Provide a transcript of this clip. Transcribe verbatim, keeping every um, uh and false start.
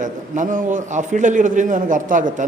ನಾನು ಆ ಫೀಲ್ಡಲ್ಲಿ ಇರೋದ್ರಿಂದ ನನಗೆ ಅರ್ಥ ಆಗುತ್ತೆ.